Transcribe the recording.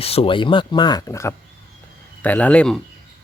สวยมากๆนะครับ แต่ละเล่ม